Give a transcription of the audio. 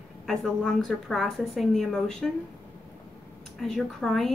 As the lungs are processing the emotion, as you're crying.